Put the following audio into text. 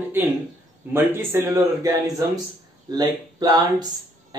In multicellular organisms like plants.